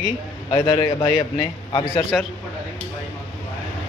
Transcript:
और इधर भाई अपने ऑफिसर सर।